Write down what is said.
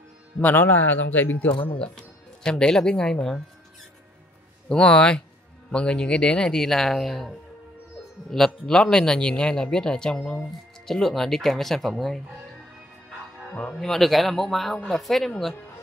Mà nó là dòng giày bình thường thôi mọi người. Xem đấy là biết ngay mà. Đúng rồi. Mọi người nhìn cái đế này thì là lật lót lên là nhìn ngay là biết là trong nó chất lượng, là đi kèm với sản phẩm ngay. Đó. Nhưng mà được cái là mẫu mã cũng đẹp phết đấy mọi người.